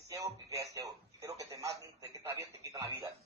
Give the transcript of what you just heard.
Ciego, que quedes ciego. Si quiero que te maten, te quitan la vida, te quitan la vida.